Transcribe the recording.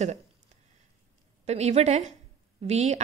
അപ്പം ഇവിടെ വി.